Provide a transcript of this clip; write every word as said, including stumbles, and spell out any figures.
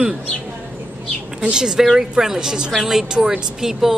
And she's very friendly. She's friendly towards people.